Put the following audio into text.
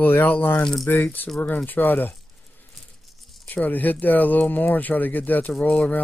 Really outline the bait, so we're going to try to hit that a little more and try to get that to roll around.